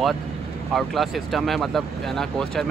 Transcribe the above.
बहुत out class system है, मतलब है ना कोस्टर।